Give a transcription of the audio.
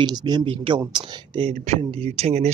Zibe mbini ke ngoku, ndiphinde ndithenge.